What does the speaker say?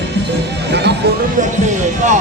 นะครับคุณรุ่งเรืองเดชก็